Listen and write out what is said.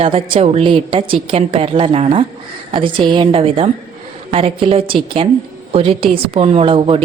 ചതച്ച ഉള്ളിയിട്ട ചിക്കൻ പെരളനാണ്. അത് ചെയ്യേണ്ട വിധം: 1/2 kilo chicken, 1 teaspoon മുളക് പൊടി,